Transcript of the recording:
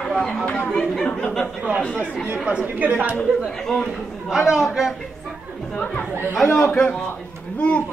Avant que vous assassiniez parce qu'il voulait. Alors que vous.